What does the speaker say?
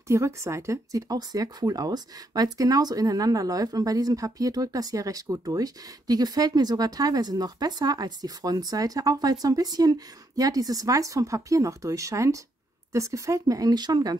Die Rückseite sieht auch sehr cool aus, weil es genauso ineinander läuft und bei diesem Papier drückt das ja recht gut durch. Die gefällt mir sogar teilweise noch besser als die Frontseite, auch weil es so ein bisschen, ja, dieses Weiß vom Papier noch durchscheint. Das gefällt mir eigentlich schon ganz